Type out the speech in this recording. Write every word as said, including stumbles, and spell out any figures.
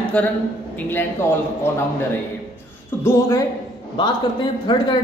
करन England का all allrounder है ये। तो दो हो गए। बात करते हैं थर्ड का।